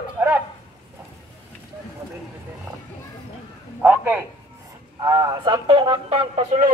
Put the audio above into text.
Harap. Okay. 10 hakbang pasulod.